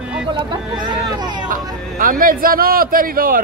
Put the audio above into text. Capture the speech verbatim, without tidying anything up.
A, a mezzanotte ritorno.